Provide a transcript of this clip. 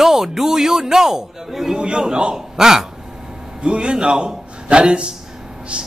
Do you know? Do you know? Ha. Do you know that is